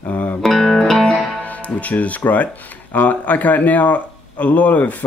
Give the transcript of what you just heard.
Which is great. Okay, now a lot of